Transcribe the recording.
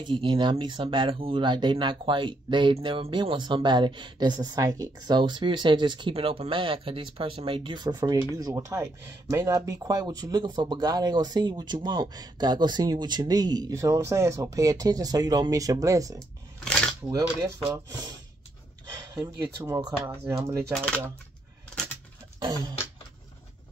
And I meet somebody who like they not quite, they've never been with somebody that's a psychic. So Spirit saying just keep an open mind, because this person may differ from your usual type. May not be quite what you're looking for, but God ain't gonna send you what you want. God gonna send you what you need. You know what I'm saying? So pay attention so you don't miss your blessing. Whoever that's for. Let me get two more cards and I'm gonna let y'all go.